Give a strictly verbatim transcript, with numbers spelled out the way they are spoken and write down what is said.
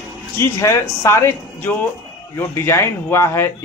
चीज़ है, सारे जो जो डिजाइन हुआ है।